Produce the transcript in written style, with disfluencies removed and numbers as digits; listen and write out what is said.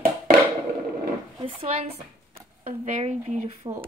This one's a very beautiful